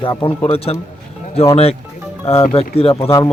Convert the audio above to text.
জ্ঞাপন করেছেন যে অনেক ব্যক্তিরা।